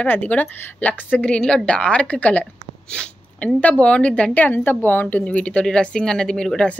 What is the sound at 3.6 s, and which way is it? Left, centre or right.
Speech, left.